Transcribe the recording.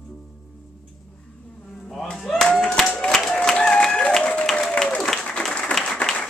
Awesome.